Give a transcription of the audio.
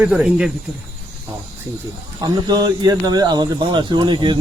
ভিতরে। ইন্ডিয়ার ভিতরে। আমরা তো ইয়ের নামে আমাদের বাংলাদেশে অনেকের।